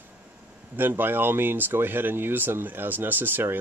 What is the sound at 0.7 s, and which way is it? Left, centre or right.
Speech, right.